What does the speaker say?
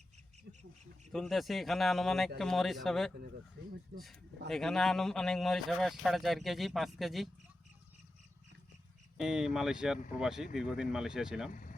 তুলতেছি। এখানে আনুমানিক মরিচ হবে, এখানে আনুমানিক মরিচ হবে 4.5 KG, 5 KG. আমি মালয়েশিয়ার প্রবাসী, দীর্ঘদিন মালয়েশিয়া ছিলাম।